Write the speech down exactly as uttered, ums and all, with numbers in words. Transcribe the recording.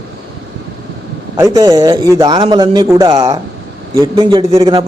అయితే ఈ దానములన్నీ కూడా ఎటు నుంచి ఎటు తిరిగినప్పుడు.